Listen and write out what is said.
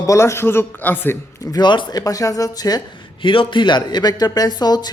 বলার সুযোগ আছে। ভিউয়ার্স, এ পাশে আছে হচ্ছে হিরো থ্রিলার। এই বাইকটার প্রাইস হচ্ছে।